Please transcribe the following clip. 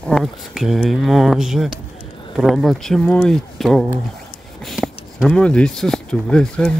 Ok, može. Probat ćemo i to. Samo di su stube sad.